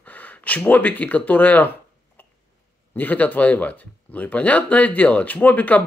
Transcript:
Чмобики, которые не хотят воевать. Ну и понятное дело, чмобикам